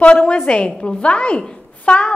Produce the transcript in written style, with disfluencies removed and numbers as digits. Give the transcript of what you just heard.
Por um exemplo, vai, fala.